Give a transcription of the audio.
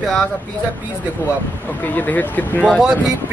प्यारा सा पीस है, पीस देखो आप। ओके, ये देखिए कितना बहुत ही।